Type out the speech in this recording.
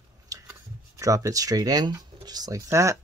Drop it straight in, just like that.